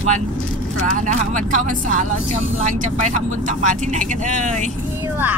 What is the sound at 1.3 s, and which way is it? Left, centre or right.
Speech, right.